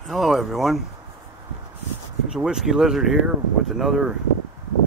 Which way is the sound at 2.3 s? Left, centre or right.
Centre.